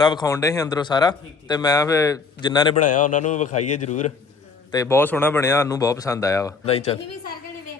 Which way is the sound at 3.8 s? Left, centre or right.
Centre.